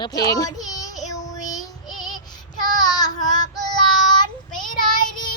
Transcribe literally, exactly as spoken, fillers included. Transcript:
นื้อเพลง ทีวี ถ้าหากหลานไปได้ดี